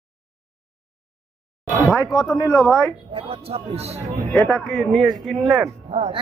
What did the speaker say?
ভাই কত নিল ভাই? এটা কি নিয়ে কিনলেন?